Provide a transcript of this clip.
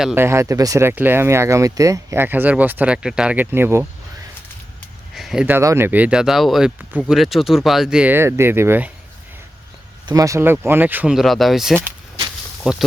আল্লাহ হায়াতে বেঁচে রাখলে আমি আগামীতে 1000 বস্তার একটা টার্গেট নেব। এই দাদাও নেবে, এই দাদাও ওই পুকুরের চতুর্পাশ দিয়ে দিয়ে দেবে। তো মাশাআল্লাহ অনেক সুন্দর আদা হয়েছে, কত।